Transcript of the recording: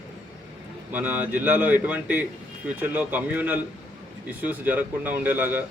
మన జిల్లాలో ఎటువంటి ఫ్యూచర్లో కమ్యూనల్ ఇష్యూస్ జరగకుండా ఉండేలాగా.